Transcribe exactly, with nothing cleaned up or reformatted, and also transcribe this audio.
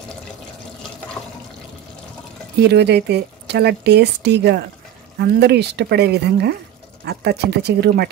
ఈరోజైతే చాలా టేస్టీగా అందరూ ఇష్టపడే విధంగా అత్త చింత చిగురు మటన్.